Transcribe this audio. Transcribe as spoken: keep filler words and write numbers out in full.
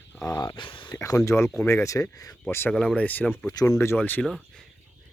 আর এখন জল কমে গেছে। বর্ষাকালে আমরা এসেছিলাম, প্রচণ্ড জল ছিল।